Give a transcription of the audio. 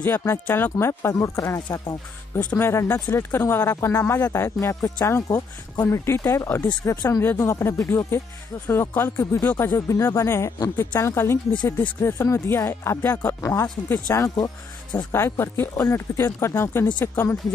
मुझे अपना चैनल को मैं प्रमोट कराना चाहता हूँ। दोस्तों मैं रैंडम सेलेक्ट करूंगा, अगर आपका नाम आ जाता है तो मैं आपके चैनल को कम्युनिटी टैब और डिस्क्रिप्शन में दे दूंगा अपने वीडियो के। दोस्तों कल के वीडियो का जो विनर बने हैं उनके चैनल का लिंक नीचे डिस्क्रिप्शन में दिया है, आप जाकर वहाँ से उनके चैनल को सब्सक्राइब करके और नोटिफिकेशन करना, उनके नीचे कमेंट में।